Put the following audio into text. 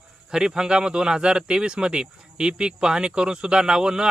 खरीप हंगाम 2023मध्ये ई पीक पाहणी करून सुद्धा नावं न.